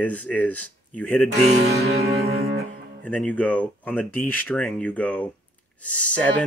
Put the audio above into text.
Is you hit a D, and then you go on the D string, you go 7.